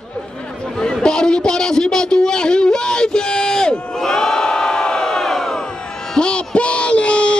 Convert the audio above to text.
Barulho para cima do R-Wave! Apolo!